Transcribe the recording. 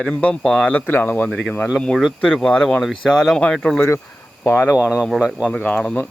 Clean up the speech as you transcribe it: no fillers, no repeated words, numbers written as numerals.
കരിമ്പം പാലത്തിലാണ് വന്നിരിക്കുന്നത്. നല്ല മുഴുത്തൊരു പാലമാണ്, വിശാലമായിട്ടുള്ളൊരു പാലമാണ് നമ്മൾ വന്ന് കാണുന്നത്.